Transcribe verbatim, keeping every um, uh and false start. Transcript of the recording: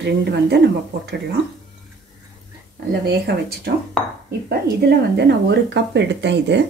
ரெண்டு வந்து நம்ம போட்டுடலாம். நல்லா வேக வச்சிட்டோம். இப்போ இதில் வந்து நான் ஒரு கப் எடுத்தேன். இது.